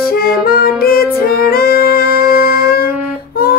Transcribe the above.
সে মাটি ছেড়ে।